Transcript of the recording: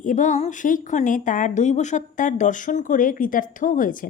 এবং সেইক্ষণে তার দৈবসত্তার দর্শন করে কৃতার্থও হয়েছেন।